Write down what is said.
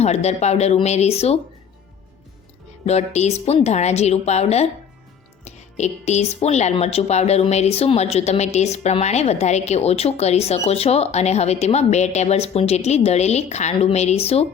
હળદર પાવડર ઉમેરીશું. 1.5 ટીસ્પૂન ધાણા જીરું પાવડર, 1 ટીસ્પૂન લાલ મરચું પાવડર ઉમેરીશું. મરચું તમે ટેસ્ટ પ્રમાણે વધારે કે ઓછું કરી શકો છો. અને હવે તેમાં 2 ટેબલ સ્પૂન જેટલી દળેલી ખાંડ ઉમેરીશું.